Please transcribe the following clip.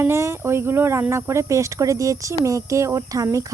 মানে ওইগুলো রান্না করে পেস্ট করে দিয়েছি মেয়েকে, ওর ঠাম্মি।